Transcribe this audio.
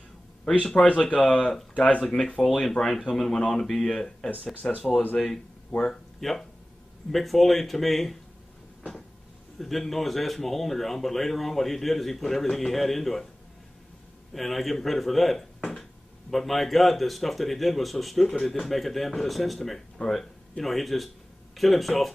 Are you surprised like guys like Mick Foley and Brian Pillman went on to be as successful as they were? Yep. Mick Foley, to me, didn't know his ass from a hole in the ground, but later on what he did is he put everything he had into it. And I give him credit for that. But my God, the stuff that he did was so stupid it didn't make a damn bit of sense to me. Right. You know, he'd just kill himself.